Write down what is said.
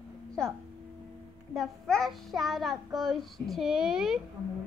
So, the first shout out goes to.